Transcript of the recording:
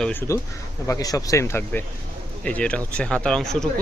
হবে শুধু, বাকি সব সেম থাকবে। এই যে এটা হচ্ছে হাতার অংশটুকু।